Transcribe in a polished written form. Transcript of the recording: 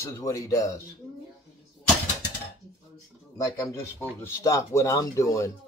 This is what he does. Like I'm just supposed to stop what I'm doing.